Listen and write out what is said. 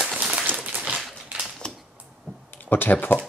Og tage på.